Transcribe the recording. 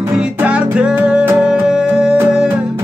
Invitarte.